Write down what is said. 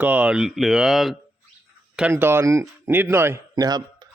ก็เหลือ ขั้นตอนนิดหน่อยนะครับ